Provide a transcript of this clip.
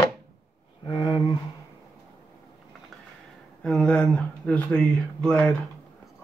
And then there's the blade.